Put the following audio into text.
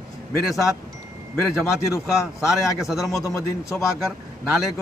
मेरे साथ मेरे जमाती रुफ़क़ा सारे यहाँ के सदर मोतमद्दीन सब आकर नाले को।